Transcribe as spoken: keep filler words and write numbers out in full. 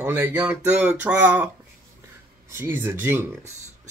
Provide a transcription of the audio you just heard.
On that Young Thug trial, she's a genius.